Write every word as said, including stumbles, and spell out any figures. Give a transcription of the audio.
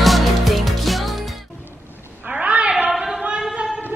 You think you'll All right, over the ones up.